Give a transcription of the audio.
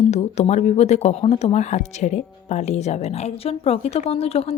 বন্ধু তোমার বিপদে কখনো তোমার হাত ছেড়ে পালিয়ে যাবে না। একজন প্রকৃত বন্ধু যখন